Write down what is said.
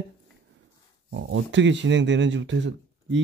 어떻게 진행되는지부터 해서.